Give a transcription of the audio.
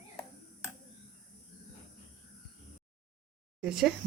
এসে।